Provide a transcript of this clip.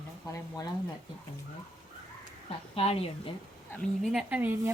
കുറേ മുളക് നട്ടിട്ടുണ്ട്, തക്കാളിയുണ്ട്. അപ്പം ഇതിനൊക്കെ വേണ്ടിയ.